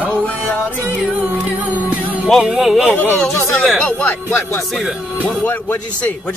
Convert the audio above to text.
Owe it all to you. Whoa, whoa, whoa, whoa, did you see that? Whoa, what? Did you see that? What'd you see? What'd